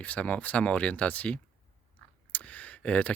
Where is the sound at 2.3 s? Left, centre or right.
Left.